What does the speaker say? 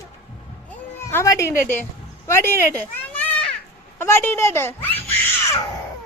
ആ വടിയുണ്ടേ, വടിയുണ്ടേ, ആ വടിയുണ്ടേ.